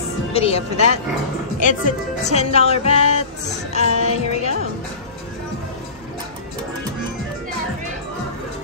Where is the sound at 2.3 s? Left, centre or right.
Left.